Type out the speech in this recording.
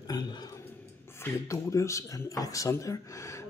And for your daughters and Alexander.